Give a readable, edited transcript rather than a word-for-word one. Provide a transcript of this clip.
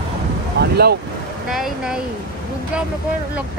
पानी लाओ। नहीं नहीं, रुक जाओ, मेरे को लगता।